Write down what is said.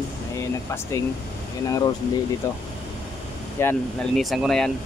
Ay nagfasting. Yan ang rules dito. Yan, nalinisan ko na yan.